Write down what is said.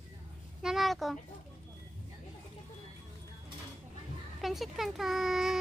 Meralco. Pancit Canton.